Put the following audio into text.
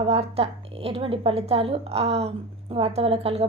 వార్త ఎటువంటి ఫలితాలు ఆ వార్త వల్ల కలగ.